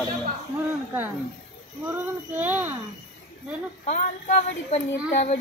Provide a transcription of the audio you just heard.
முருகனுக்கா? முருகனுக்கு பால் காவடி, பன்னீர் காவடி.